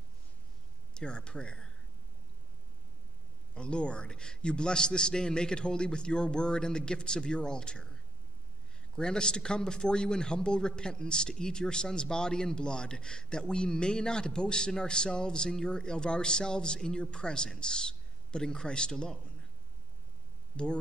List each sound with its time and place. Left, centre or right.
0.9 s speech: left
3.5 s speech: left
20.5 s speech: left